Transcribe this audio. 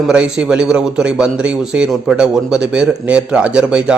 Raisi, வெளியுறவுத்துறை மந்திரி உசேன் உட்பட 9 பேர் நேற்று அஜர்பைஜான்.